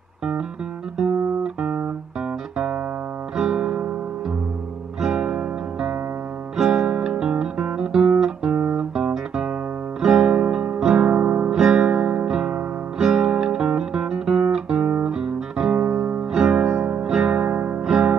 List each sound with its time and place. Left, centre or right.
2.5 s music: centre
5.2 s music: right
6.5 s guitar: centre
10.2 s music: right
11.1 s music: right
11.5 s music: centre
11.8 s music: right
12.3 s music: centre
13.0 s guitar: centre
15.8 s music: right
16.2 s music: centre